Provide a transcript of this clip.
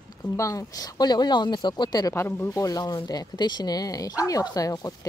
금방 원래 올라오면서 꽃대를 바로 물고 올라오는데 그 대신에 힘이 없어요. 꽃대.